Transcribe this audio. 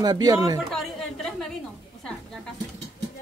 Es viernes. No, porque el 3 me vino, o sea, ya casi.